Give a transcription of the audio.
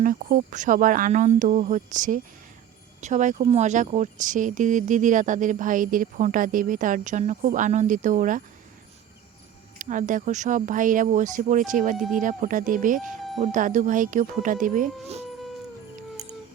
খুব সবার আনন্দ হচ্ছে, সবাই খুব মজা করছে। দিদিরা তাদের ভাইদের ফোঁটা দেবে, তার জন্য খুব আনন্দিত ওরা। আর দেখো সব ভাইরা বসে পড়েছে, এবার দিদিরা ফোঁটা দেবে, ওর দাদু ভাইকেও ফোঁটা দেবে।